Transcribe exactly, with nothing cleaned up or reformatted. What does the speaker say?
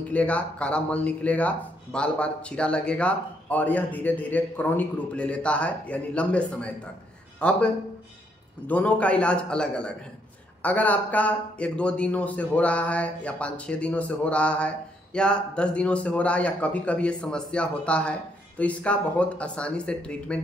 निकलेगा, काला मल निकलेगा, बार बार चीरा लगेगा और यह धीरे धीरे क्रॉनिक रूप ले लेता है, यानी लंबे समय तक। अब दोनों का इलाज अलग अलग है। अगर आपका एक दो दिनों से हो रहा है या पाँच छः दिनों से हो रहा है या दस दिनों से हो रहा है या कभी कभी ये समस्या होता है तो इसका बहुत आसानी से ट्रीटमेंट।